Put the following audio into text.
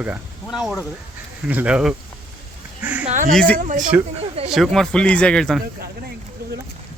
ನಾವು ಓಡೋದು. Love easy. Shivakumar full ಈಸಿಯಾಗಿ ಹೇಳ್ತಾನೆ.